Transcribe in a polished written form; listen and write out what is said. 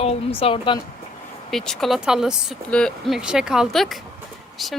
Oğlumuza oradan bir çikolatalı sütlü milkshake aldık. Şimdi